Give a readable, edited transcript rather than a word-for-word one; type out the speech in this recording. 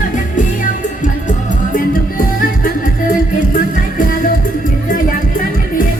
อย่างเดียวมันก็แม่นทุกเกินฟังกระเตือนเป็นมาสายเตือลูกเป็นเจออยากมันเป็นเพียง